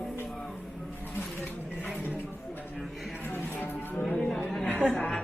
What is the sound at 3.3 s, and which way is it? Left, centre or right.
Music, left.